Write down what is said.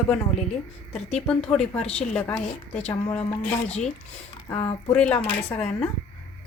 बनवलेली, तर ती पण थोडीफार शिल्लक आहे, त्याच्यामुळं मग भाजी पुरेल आम्हाला सगळ्यांना.